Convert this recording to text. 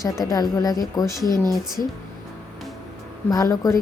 সাথে ডালগুলাকে কষিয়ে নিয়েছি। ভালো করে।